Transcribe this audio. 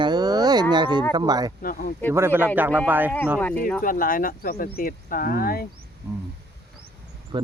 เอ้ยแม่สิสำบาย เนาะ สิบ่ได้ไปรับจ้างรับบายเนาะ งวดนี้เนาะ ส่วนหลายเนาะ ทั่วประเทศหลาย